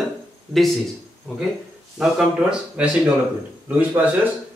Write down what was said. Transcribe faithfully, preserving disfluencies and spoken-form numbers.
Disease. Okay. Now come towards vaccine development. Louis Pasteur's.